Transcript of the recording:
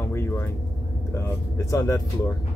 Where you are. It's on that floor.